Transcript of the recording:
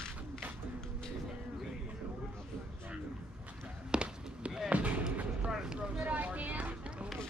Good eye, Cam.